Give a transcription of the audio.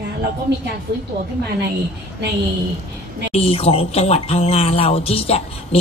เราก็มีการฟื้นตัวขึ้นมาใน ดีของจังหวัดพังงาเราที่จะมี